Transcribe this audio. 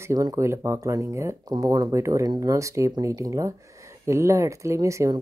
சிவன் கோயிலை பார்க்கலாம். நீங்கள் கும்பகோணம் போயிட்டு ஒரு 2 நாள் ஸ்டே பண்ணிக்கிட்டீங்களா எல்லா இடத்துலையுமே சிவன்.